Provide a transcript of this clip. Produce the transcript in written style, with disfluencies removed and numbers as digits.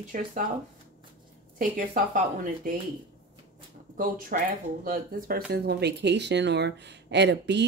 Yourself. Take yourself out on a date. Go travel. Look, this person's on vacation or at a beach.